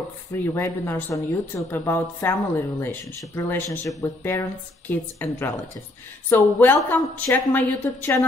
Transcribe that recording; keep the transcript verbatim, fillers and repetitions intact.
Free webinars on YouTube about family relationship, relationship with parents, kids, and relatives. So welcome, check my YouTube channel.